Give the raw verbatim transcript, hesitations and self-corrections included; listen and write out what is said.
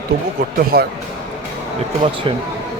তবু করতে হয়। দেখতে পাচ্ছেন।